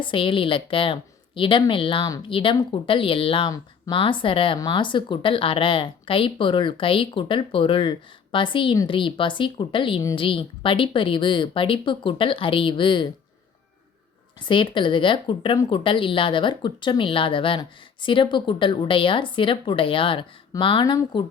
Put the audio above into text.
செயலிழக்க. இடமெல்லாம் இடம் கூட்டல் எல்லாம். மாசற மாசு கூட்டல் அற. கைப்பொருள் கை கூட்டல் பொருள். பசியின்றி பசி கூட்டல் இன்றி. படிப்பறிவு படிப்பு கூட்டல் அறிவு. சேர்த்தெழுதுக. குற்றம் கூட்டல் இல்லாதவர் குற்றம் இல்லாதவர். சிறப்பு கூட்டல் உடையார் சிறப்புடையார். மானம்.